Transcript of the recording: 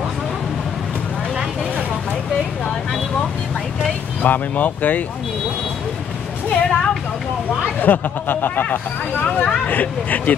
8 kg là còn 7 kg rồi, 24 với 7 kg. 31 kg. Nhiều đâu, trời ngon quá, ngon lắm. Chị.